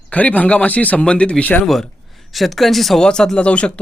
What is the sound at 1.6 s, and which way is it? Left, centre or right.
A woman's voice, centre.